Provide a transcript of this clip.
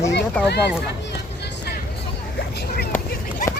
তাও পাবো না।